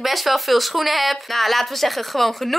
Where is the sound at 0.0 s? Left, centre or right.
Centre.